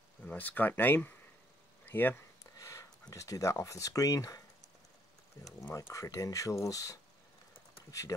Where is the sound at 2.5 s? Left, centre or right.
Left.